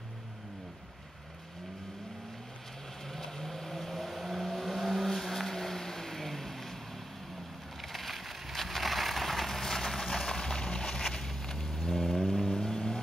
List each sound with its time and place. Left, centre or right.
3.1 s vehicle: centre
7.9 s a sound: centre; by 11.0 s left
11.0 s vehicle: centre